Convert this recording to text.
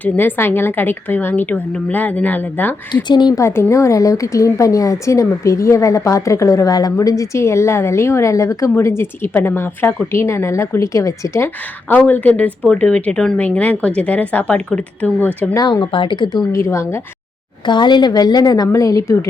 இருந்தேன். சாயங்காலம் கடைக்கு போய் வாங்கிட்டு வரணும்ல, அதனால தான். கிச்சனையும் பார்த்தீங்கன்னா ஓரளவுக்கு க்ளீன் பண்ணியாச்சு. நம்ம பெரிய வேலை பாத்திரம் கழுவுற வேலை முடிஞ்சிச்சு. எல்லா வேலையும் ஓரளவுக்கு முடிஞ்சிச்சு. இப்போ நம்ம அஃப்ரா குட்டியும் நான் நல்லா குளிக்க வச்சுட்டேன். அவங்களுக்கு ட்ரெஸ் போட்டு விட்டுட்டோன்னு வைங்களேன், கொஞ்சம் நேரம் சாப்பாடு கொடுத்து தூங்க வச்சோம்னா அவங்க பாட்டுக்கு தூங்கிடுவாங்க. காலையில் வெள்ளனை நம்மளை எழுப்பி விட்டு.